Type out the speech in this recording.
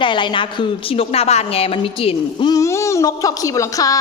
ได้อะไรนะ คือขี้นกหน้าบ้านไงมันมีกลิ่นนกชอบขี้บนหลังคา